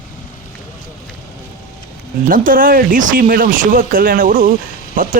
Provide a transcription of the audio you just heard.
ನಂತರ DC madam ಶುಭ ಕಲ್ಯಾಣ್ ಅವರು ಪತ್ರ.